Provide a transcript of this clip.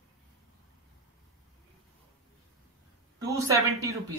270 rupees.